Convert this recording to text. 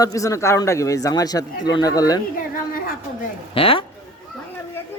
পিছনে কারণটা কি ভাই, জামাইয়ের সাথে তুলনা করলেন? হ্যাঁ।